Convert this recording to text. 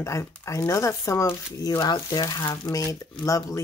I know that some of you out there have made lovely